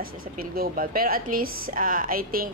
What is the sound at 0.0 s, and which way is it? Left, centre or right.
A woman's voice, right.